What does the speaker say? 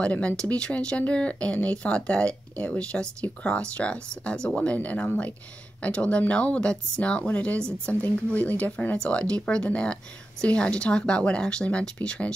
What it meant to be transgender, and they thought that it was just you cross-dress as a woman, and I'm like, I told them, no, that's not what it is. It's something completely different. It's a lot deeper than that. So we had to talk about what it actually meant to be transgender.